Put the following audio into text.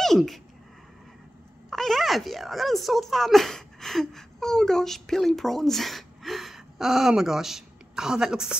Think. I have, yeah, I got a sore thumb. Oh gosh, peeling prawns. Oh my gosh. Oh, that looks